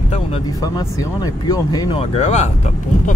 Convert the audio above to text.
Una diffamazione più o meno aggravata, appunto.